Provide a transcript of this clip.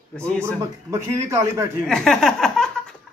और ऊपर मक्खी भी काली बैठी हुई है।